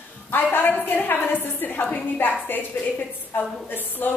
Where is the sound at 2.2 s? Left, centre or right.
Left.